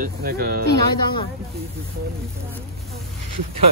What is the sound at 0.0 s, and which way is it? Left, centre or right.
Speech, right.